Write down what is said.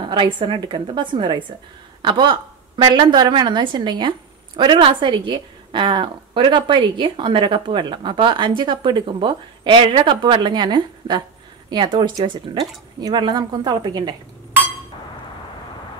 റൈസാണ് എടുക്കുന്നത്, ബസ്മതി റൈസ്. അപ്പോൾ വെള്ളം തോരം വേണമെന്ന് വെച്ചിട്ടുണ്ടെങ്കിൽ ഒരു ഗ്ലാസ് അരിക്ക്, ഒരു കപ്പ് അരിക്ക് 1.5 കപ്പ് വെള്ളം. അപ്പോൾ 5 കപ്പ് എടുക്കുമ്പോൾ 7.5 കപ്പ് വെള്ളം ഞാൻ ഇതിനകത്ത് ഒഴിച്ച് വെച്ചിട്ടുണ്ട്. ഈ വെള്ളം നമുക്കൊന്ന് തിളപ്പിക്കണ്ടേ.